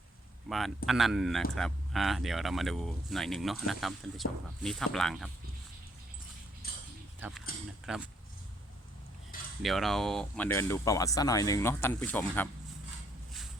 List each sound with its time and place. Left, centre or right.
0.4 s speech: centre
6.6 s a sound: left
7.2 s speech: centre
9.6 s speech: centre